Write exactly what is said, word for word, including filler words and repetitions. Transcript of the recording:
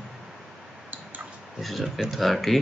This is okay, thirty.